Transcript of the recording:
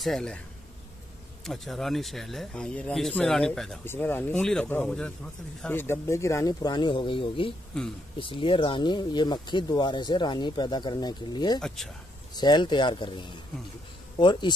Cell है। अच्छा, रानी cell है। हाँ, ये रानी इसमें रानी पैदा, इसमें रानी उंगली रखो मुझे थोड़ा सा। इस डब्बे की रानी पुरानी हो गई होगी, इसलिए रानी ये मक्खी दोबारा से रानी पैदा करने के लिए अच्छा सेल तैयार कर रहे हैं। और इस।